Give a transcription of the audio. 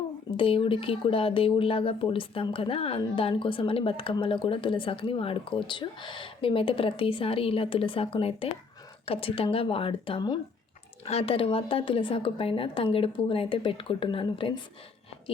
దేవుడికి కూడా దేవుడిలాగా పోలుస్తాం కదా, దానికోసమని బతుకమ్మలో కూడా తులసాకుని వాడుకోవచ్చు. మేమైతే ప్రతిసారి ఇలా తులసాకునైతే ఖచ్చితంగా వాడుతాము. ఆ తర్వాత తులసాకు పైన తంగేడు పువ్వునైతే పెట్టుకుంటున్నాను ఫ్రెండ్స్.